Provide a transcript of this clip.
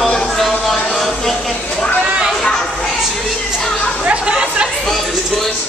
Father's choice.